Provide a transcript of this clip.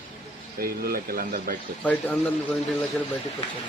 ఇల్లులకి అందరు బయటకు బయట అందరిని ఇంటికి వెళ్ళి బయటకు వచ్చారు.